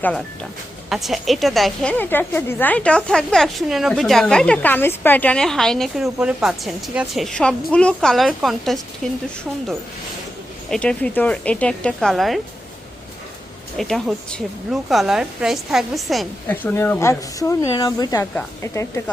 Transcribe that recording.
কালারটা। আচ্ছা, এটা দেখেন, এটা একটা ডিজাইন, এটাও থাকবে 199 টাকা। এটা কামিজ প্যাটার্নে হাইনেকের উপরে পাচ্ছেন, ঠিক আছে? সবগুলো কালার কন্ট্রাস্ট কিন্তু সুন্দর। এটার ভিতর এটা একটা কালার, এটা হচ্ছে blue colour, price থাকবে সেম 199 টাকা। এটা একটা।